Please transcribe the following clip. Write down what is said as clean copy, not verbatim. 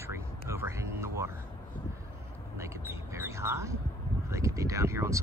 Tree overhanging the water. And they could be very high, or they could be down here on some.